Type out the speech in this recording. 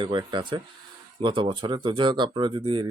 কয়েকটা আছে গত বছরে। তো যাই হোক, আপনারা যদি